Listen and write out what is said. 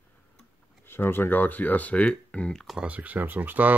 Samsung Galaxy S8 in classic Samsung style.